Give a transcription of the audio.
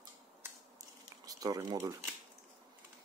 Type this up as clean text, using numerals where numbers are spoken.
Старый модуль.